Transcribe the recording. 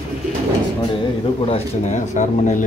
ನೋಡಿ, ಇದು ಕೂಡ ಅಷ್ಟೇ ಸಾರ್ ಮನೆಯಲ್ಲಿ.